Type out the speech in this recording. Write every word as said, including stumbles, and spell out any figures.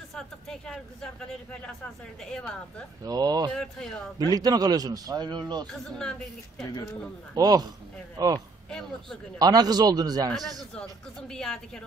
Sattık tekrar güzel kaloriferli asansörde ev aldık. Oh. Dört ay oldu. Birlikte mi kalıyorsunuz? Hayırlı uğurlu olsun. Kızımla birlikte, torunumla. Oh. Evet. Oh. En mutlu günüm. Ana kız oldunuz yani siz. Ana kız olduk. Kızım bir yadigar.